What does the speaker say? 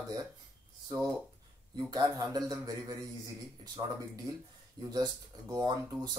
There, so you can handle them very, very easily. It's not a big deal. You just go on to